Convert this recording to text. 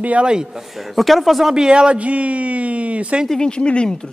Biela aí. Tá certo. Eu quero fazer uma biela de 120 milímetros.